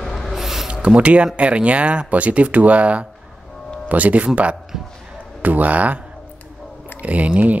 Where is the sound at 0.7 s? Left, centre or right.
Right.